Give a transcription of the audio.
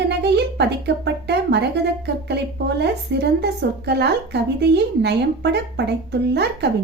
நகையில் பதிக்கப்பட்ட மரகதக் கற்களைப் போல சிறந்த சொற்களால் கவிதையை நயம்பட படைத்துள்ளார் கவிஞர்.